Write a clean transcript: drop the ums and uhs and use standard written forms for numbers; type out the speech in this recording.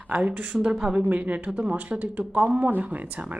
আর একটু সুন্দরভাবে মেরিনেট হতো। মশলাটা একটু কম মনে হয়েছে আমার।